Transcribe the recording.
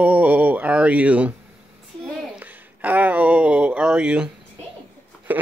Old are you? 10. How old are you? 10.